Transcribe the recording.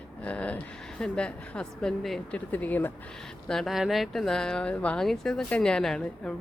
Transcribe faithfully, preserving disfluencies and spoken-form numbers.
എന്റെ ഹസ്ബൻഡ് ഏറ്റെടുത്തിരിക്കുന്നത്. നടാനായിട്ട് വാങ്ങിച്ചതൊക്കെ ഞാനാണ്.